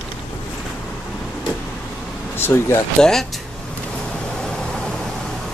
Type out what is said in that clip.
So you got that.